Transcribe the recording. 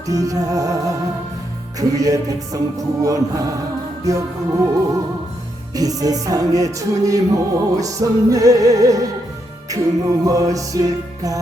그의 백성 구원하려고 이 세상에 주님 오셨네. 그 무엇일까?